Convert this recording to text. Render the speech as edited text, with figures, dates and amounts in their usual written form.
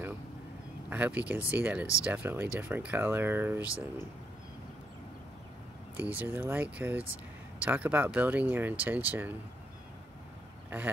I hope you can see that it's definitely different colors, and these are the light codes. Talk about building your intention ahead.